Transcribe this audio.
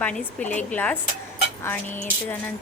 पाणीच पिले एक ग्लास आणि त्याच्यानंतर.